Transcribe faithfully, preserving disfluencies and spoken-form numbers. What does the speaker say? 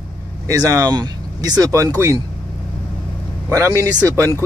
is um the Serpent Queen. When I mean the Serpent Queen,